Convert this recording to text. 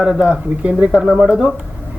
ಅಧಿಕಾರದ ವಿಕೇಂದ್ರೀಕರಣ ಮಾಡೋದು.